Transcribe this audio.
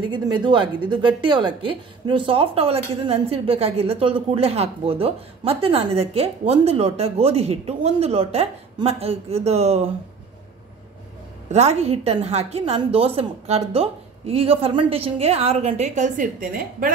ಇದು ಮೆದುವಾಗಿದೆ, ಇದು ಗಟ್ಟಿ ಅವಲಕ್ಕಿ. ನೀವು ಸಾಫ್ಟ್ ಅವಲಕ್ಕಿ ಇದ್ರೆ ನೆನೆಸಿಡಬೇಕಾಗಿಲ್ಲ, ತೊಳೆದು ಕೂಡಲೇ ಹಾಕ್ಬೋದು. ಮತ್ತು ನಾನು ಇದಕ್ಕೆ ಒಂದು ಲೋಟ ಗೋಧಿ ಹಿಟ್ಟು, ಒಂದು ಲೋಟ ಇದು ರಾಗಿ ಹಿಟ್ಟನ್ನು ಹಾಕಿ ನಾನು ದೋಸೆ ಕರೆದು ಈಗ ಫರ್ಮೆಂಟೇಷನ್ಗೆ 6 ಗಂಟೆಗೆ ಕಲಸಿಡ್ತೇನೆ.